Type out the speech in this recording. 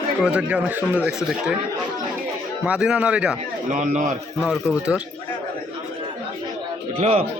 কবুতরটা অনেক সুন্দর দেখছে দেখতে। মাদিনা নর এটা? নর নর। নর কবুতর। উঠলো।